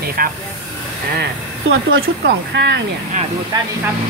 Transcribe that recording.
นี่ครับ ส่วนตัวชุดกล่องข้างเนี่ยดูด้านนี้ครับ